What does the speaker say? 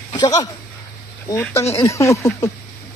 Tsaka! Putang ina mo.